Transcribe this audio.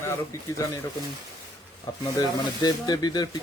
আরো কি কি জানি এরকম আপনাদের মানে দেব দেবীদের।